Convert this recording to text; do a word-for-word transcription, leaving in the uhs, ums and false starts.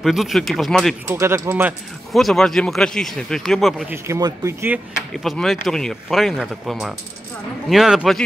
Придут все-таки посмотреть, поскольку, я так понимаю, вход у вас демократичный, то есть любой практически может прийти и посмотреть турнир. Правильно я так понимаю? Да, ну, не надо платить.